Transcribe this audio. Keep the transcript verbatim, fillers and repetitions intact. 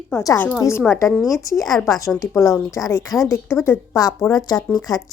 চার piece mutton নিয়েছি আর বাসন্তী পোলাও নিয়েছি। আর এখানে দেখতে পাচ্ছ পাঁপড় আর চাটনি খাচ্ছি।